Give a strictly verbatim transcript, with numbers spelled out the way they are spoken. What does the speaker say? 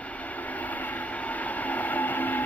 (no speech)